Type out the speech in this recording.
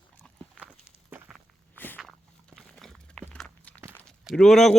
이리 오라고.